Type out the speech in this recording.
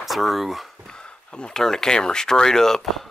Through. I'm gonna turn the camera straight up.